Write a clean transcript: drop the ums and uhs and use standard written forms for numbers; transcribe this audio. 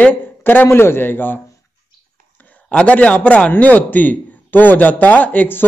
क्रय मूल्य हो जाएगा। अगर यहाँ पर हानि होती तो हो जाता एक